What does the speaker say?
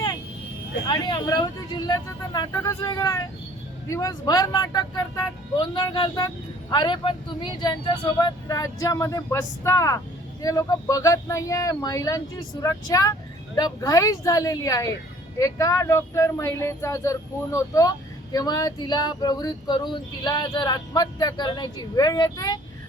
आणि अमरावती जिल्ह्याचं तर नाटकच वेगळं आहे. दिवसभर नाटक करतात, गोंधळ घालतात. अरे पण तुम्ही ज्यांच्यासोबत राज्यामध्ये बसता ते लोक बघत नाहीये. महिलांची सुरक्षा डबघाईच झालेली आहे. एका डॉक्टर महिलेचा जर खून होतो तेव्हा तिला प्रवृत्त करून तिला जर आत्महत्या करण्याची वेळ येते.